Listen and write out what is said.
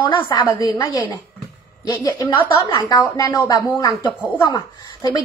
Nó sao bà ghiền nó gì nè. Vậy em nói tóm lại câu nano bà mua lần chục hũ không à. Thì bây